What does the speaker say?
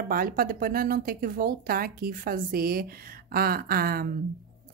Trabalho, para depois nós não ter que voltar aqui e fazer a